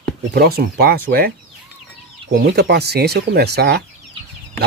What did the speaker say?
O próximo passo é, com muita paciência, começar a dar